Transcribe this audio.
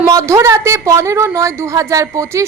মধ্যরাতে 15/9/2025।